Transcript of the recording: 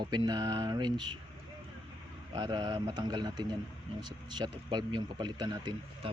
Open na wrench para matanggal natin yan. Yung shut off valve yung papalitan natin.